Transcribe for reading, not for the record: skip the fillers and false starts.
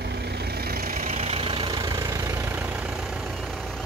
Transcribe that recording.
(no speech)